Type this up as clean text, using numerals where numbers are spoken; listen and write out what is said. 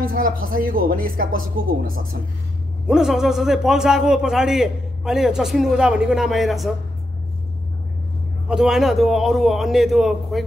लामिछानेलाई फसाइएको हो भने यसका पछि को को हुन सक्छन्? हुनसक्छ, जस्तै पल्साको पछाडि अहिले जस्मिन ओझा भनेको नाम आइरहेछ, अथवा होइन त्यो अरू अन्य त्यो।